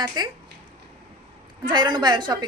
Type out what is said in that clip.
आते. जायरानु भायर शॉपिंग.